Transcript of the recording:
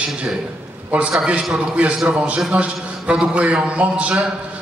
Się dzieje. Polska wieś produkuje zdrową żywność, produkuje ją mądrze.